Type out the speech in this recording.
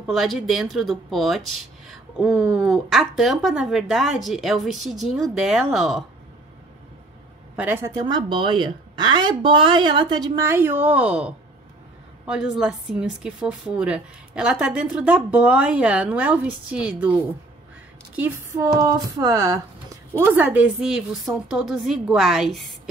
Pular de dentro do pote. A tampa, na verdade, é o vestidinho dela, ó. Parece até uma boia. Ah, é boia, ela tá de maiô. Olha os lacinhos, que fofura. Ela tá dentro da boia, não é o vestido. Que fofa. Os adesivos são todos iguais.